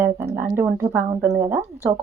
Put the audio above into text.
లాంటివి ఉంటే బాగుంటుంది కదా. సో.